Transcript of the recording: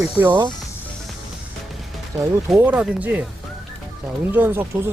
있고요. 자, 요 도어라든지, 자, 운전석, 조수석.